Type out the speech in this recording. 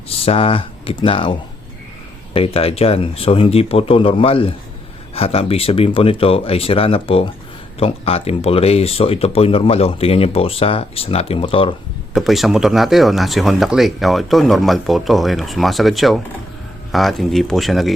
Sa gitna oh. Okay tayo dyan. So hindi po to normal. At ang ibig sabihin po nito ay sira na po itong ating ball race. So ito po yung normal oh. Tingnan niyo po sa isa nating motor. Ito po isang motor natin oh, na si Honda Click. Oh, ito normal po to. Ayan, oh, sumasagad siya oh. At hindi po siya nag